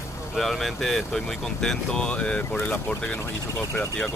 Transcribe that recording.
Realmente estoy muy contento por el aporte que nos hizo Cooperativa.